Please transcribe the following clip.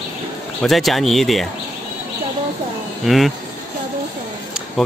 我再加你一点。加多少？嗯。加多少？我。